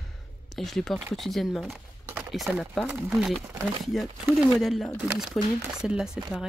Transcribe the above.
Et je les porte quotidiennement. Et ça n'a pas bougé. Bref, il y a tous les modèles là de disponibles. Celle-là, c'est pareil.